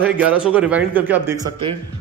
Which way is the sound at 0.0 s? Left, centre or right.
Centre.